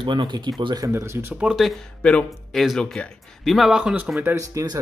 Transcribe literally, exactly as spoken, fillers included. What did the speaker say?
Bueno que equipos dejen de recibir soporte, pero es lo que hay. Dime abajo en los comentarios si tienes